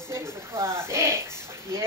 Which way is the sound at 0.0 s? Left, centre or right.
Right.